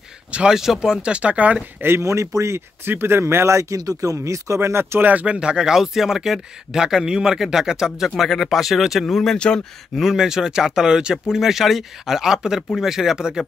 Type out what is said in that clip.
650 টাকার এই মণিপুরি থ্রি পিসের মেলায় কিন্তু কেউ মিস করবেন না। চলে আসবেন Dhaka Gausia market, Dhaka new market, Dhaka Chandni Chowk মার্কেটের পাশে রয়েছে নূর ম্যানশন। নূর ম্যানশনের চারতলা রয়েছে পূর্ণিমার শাড়ি। আর আপনাদের পূর্ণিমার শাড়ি আপনাদেরকে